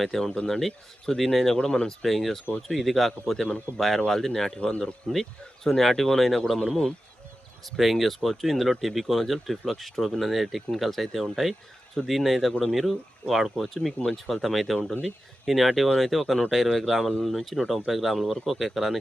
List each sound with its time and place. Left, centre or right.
0.0 s speech: centre
1.5 s speech: centre
6.6 s speech: centre
7.6 s speech: centre